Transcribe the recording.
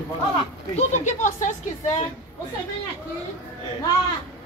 Olha lá, tudo que vocês quiserem, você vem aqui na...